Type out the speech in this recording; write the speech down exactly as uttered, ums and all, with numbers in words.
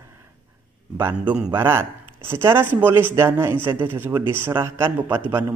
Bandung Barat. Secara simbolis dana insentif tersebut diserahkan Bupati Bandung.